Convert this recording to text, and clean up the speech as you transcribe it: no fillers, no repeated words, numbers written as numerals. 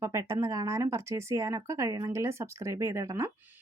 അപ്പോൾ പെട്ടെന്ന് കാണാനും പർച്ചേസ് ചെയ്യാനൊക്കെ കഴിയണമെങ്കിൽ സബ്സ്ക്രൈബ് ചെയ്തിടണം.